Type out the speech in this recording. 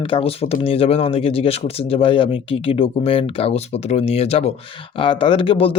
কাগজপত্র নিয়ে যাবেন। অনেকে জিজ্ঞেস করছেন যে ভাই আমি কি কি ডকুমেন্ট কাগজপত্র নিয়ে যাব। তাদেরকে বলতে